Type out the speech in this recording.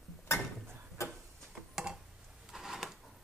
Так.